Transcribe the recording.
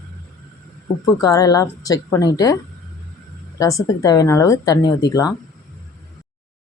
உப்பு காரம் எல்லாம் செக் பண்ணிவிட்டு ரசத்துக்கு தேவையான அளவு தண்ணி ஊற்றிக்கலாம்.